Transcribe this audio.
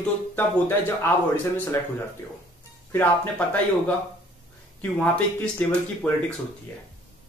तो तब होता है जब आप ऑडिशन में सेलेक्ट हो जाते हो। फिर आपने पता ही होगा कि वहां पे किस लेवल की पॉलिटिक्स होती है।